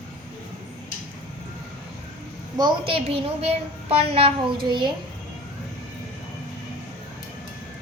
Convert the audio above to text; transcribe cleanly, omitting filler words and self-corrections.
બહુ તે ભીનું પણ ના હોવું જોઈએ.